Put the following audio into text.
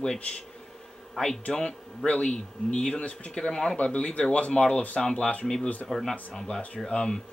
Which I don't really need on this particular model, but I believe there was a model of Soundblaster, maybe it was, or not Soundblaster,